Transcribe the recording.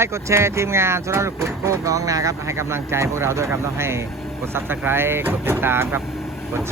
กดแชร์ทีมงานสุรขุดโคกน้องนาครับให้กำลังใจพวกเราด้วยครับต้องให้กด subscribe กดติดตามครับกด